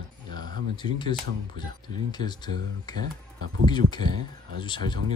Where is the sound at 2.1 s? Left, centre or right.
Centre.